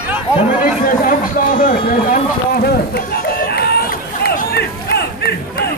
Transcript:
Dominik, der ist angeschlagen, der ist angeschlagen.